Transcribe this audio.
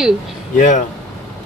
Yeah.